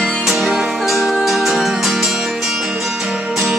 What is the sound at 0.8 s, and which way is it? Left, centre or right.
Music, centre.